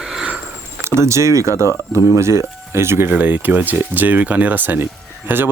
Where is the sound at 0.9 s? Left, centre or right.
Right.